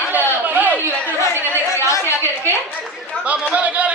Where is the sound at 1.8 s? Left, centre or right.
Left.